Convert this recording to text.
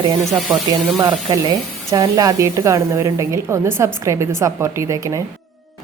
ചെയ്യാനും സപ്പോർട്ട് ചെയ്യാനൊന്നും മറക്കല്ലേ. ചാനൽ ആദ്യമായിട്ട് കാണുന്നവരുണ്ടെങ്കിൽ ഒന്ന് സബ്സ്ക്രൈബ് ചെയ്ത് സപ്പോർട്ട് ചെയ്തേക്കണേ.